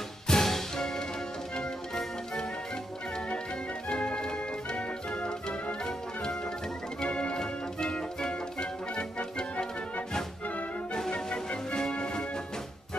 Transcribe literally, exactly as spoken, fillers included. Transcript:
(no speech)